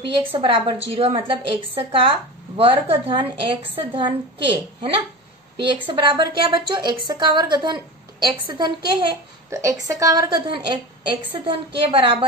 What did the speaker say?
P x बराबर 0 मतलब x का वर्ग धन x धन k है ना। P x बराबर क्या बच्चों, x का वर्ग धन x धन k है, तो x का वर्ग धन x धन k बराबर।